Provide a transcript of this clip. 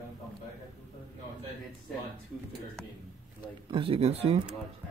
As you can see.